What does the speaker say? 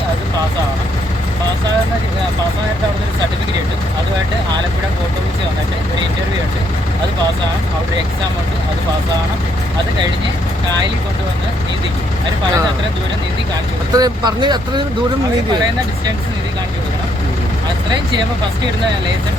അത് പാസ്സാവണം. പാസ്സാകുന്ന നേരത്തെ അവിടുത്തെ ഒരു സർട്ടിഫിക്കറ്റ് കിട്ടും. അതുമായിട്ട് ആലപ്പുഴ പോർട്ട് ഓഫീസിൽ വന്നിട്ട് ഒരു ഇന്റർവ്യൂ ഉണ്ട്, അത് പാസ്സാകണം. അവിടെ ഒരു എക്സാം ഉണ്ട്, അത് പാസ്സാകണം. അത് കഴിഞ്ഞ് കായലിൽ കൊണ്ടുവന്ന് നീന്തിക്കും. അവർ പറയുന്ന അത്രയും ദൂരം നീന്തി കാണിച്ചു കൊടുക്കണം. അത്രയും പറഞ്ഞ് അത്രയും ദൂരം നീന്തി അവര് പറയുന്ന ഡിസ്റ്റൻസ് നീന്തി കാണിച്ചു കൊടുക്കണം. അത്രയും ചെയ്യുമ്പോൾ ഫസ്റ്റ് ഇടുന്ന ലൈസൻസ്.